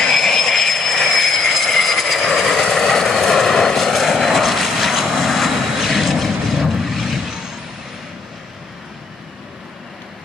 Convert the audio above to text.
(no speech)